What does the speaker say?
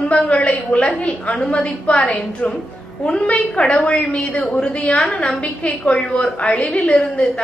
துன்பங்களை உலகில் அனுமதிப்பார் என்றும், உண்மை கடவுள் மீது உறுதியான நம்பிக்கை கொள்வோர் அழிவிலிருந்து.